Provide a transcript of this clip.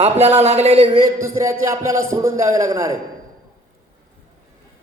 आपल्याला लागलेले वेध दुसऱ्याचे आपल्याला सोडून द्यावे लागणार आहे.